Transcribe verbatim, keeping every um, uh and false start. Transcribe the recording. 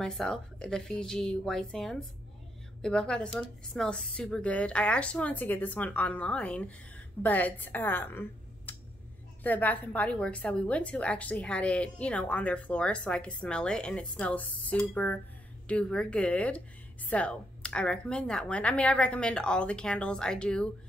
Myself, the Fiji White Sands. We both got this one. It smells super good. I actually wanted to get this one online, but um, the Bath and Body Works that we went to actually had it, you know, on their floor so I could smell it, and it smells super duper good. So I recommend that one. I mean, I recommend all the candles I do.